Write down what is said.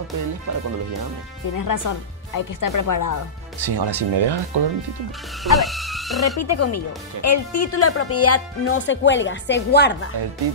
Papeles para cuando los llame. Tienes razón, hay que estar preparado. Sí, ahora sí, ¿me dejas colgar mi título? A ver, repite conmigo. ¿Qué? El título de propiedad no se cuelga, se guarda. El título.